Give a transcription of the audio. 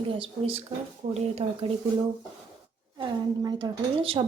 Gas পরিষ্কার করে তরকারিগুলো, মানে তরকারিগুলো সব।